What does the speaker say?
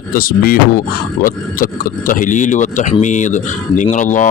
തസ്ബീഹു വത്തഹ്ലീലു വത്തഹ്മീദ്. നിങ്ങൾ.